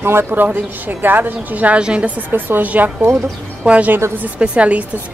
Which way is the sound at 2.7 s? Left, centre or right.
Right.